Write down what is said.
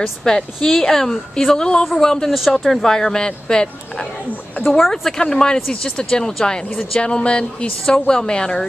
But he's a little overwhelmed in the shelter environment, but the words that come to mind is he's just a gentle giant. He's a gentleman. He's so well-mannered.